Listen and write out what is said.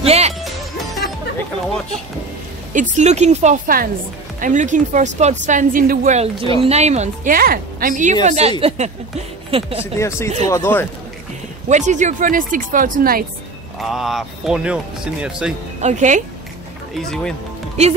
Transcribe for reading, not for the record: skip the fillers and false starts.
Yeah. Where can I watch? It's looking for fans. I'm looking for sports fans in the world during 9 months. Yeah, I'm here for that. Sydney FC till I die. What is your pronostics for tonight? 4-0 Sydney FC. Okay. Easy win. Easy.